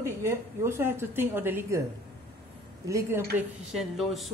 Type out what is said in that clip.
You also have to think of the legal implication, lawsuit.